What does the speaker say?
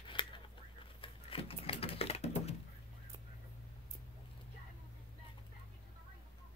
Gotta move this match back into the ring before.